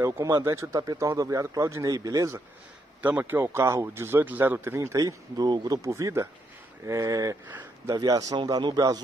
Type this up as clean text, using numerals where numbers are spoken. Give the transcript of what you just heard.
É o comandante do tapetão rodoviário Claudinei, beleza? Estamos aqui, ó, o carro 18030 aí, do Grupo Vida, da aviação Danúbio Azul.